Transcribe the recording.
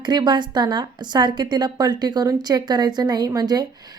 भाकरी भाजताना सारखे तिला पलटी करून चेक करायचं नाही, म्हणजे.